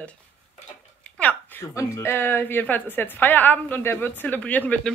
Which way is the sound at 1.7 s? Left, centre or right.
Left.